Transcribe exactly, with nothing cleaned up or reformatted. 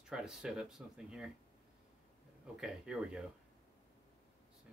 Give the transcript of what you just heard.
Try to set up something here. Okay, here we go.